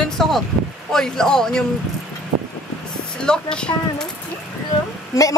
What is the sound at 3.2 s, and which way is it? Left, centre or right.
Speech, centre.